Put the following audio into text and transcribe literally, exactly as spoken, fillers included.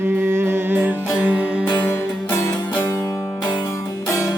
Bilirsin.